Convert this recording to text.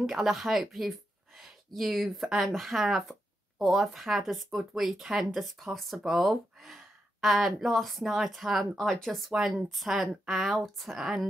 And I hope you've have or have had as good weekend as possible. Last night I just went out and